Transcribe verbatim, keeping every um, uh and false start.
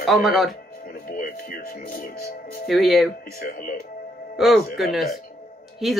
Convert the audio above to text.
Oh my god. When a boy appeared from the woods. Who are you? He said hello. Oh goodness. He's